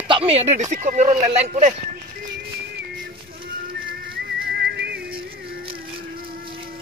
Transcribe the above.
Ta'mi, ada di sikko' mi rong lain-laingku deh.